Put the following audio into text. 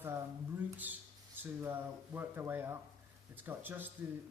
Roots to work their way up. It's got just the